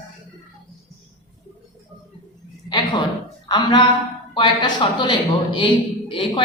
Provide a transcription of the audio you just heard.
এখন আমরা কয়েকটা শর্ত লিখব। এই।